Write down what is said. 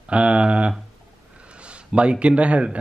ബൈക്കിന്റെ